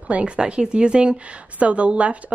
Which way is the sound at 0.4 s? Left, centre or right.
Right.